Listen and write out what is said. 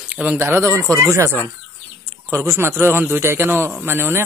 এবং দারো দেখইন খরগোশ আছইন, খরগোশ মাত্র এখন দুইটা, এখানো মানে অনেক।